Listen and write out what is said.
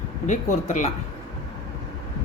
இப்படி கோர்த்துடலாம்.